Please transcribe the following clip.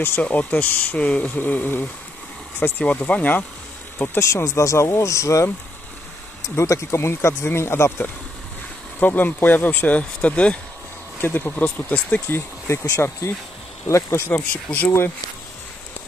Jeszcze o też kwestię ładowania, to też się zdarzało, że był taki komunikat: wymień adapter. Problem pojawiał się wtedy, kiedy po prostu te styki tej kosiarki lekko się tam przykurzyły.